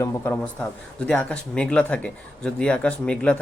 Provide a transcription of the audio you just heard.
কর্মস্থান। যদি আকাশ মেঘলা থাকে, যদি আকাশ মেঘলা।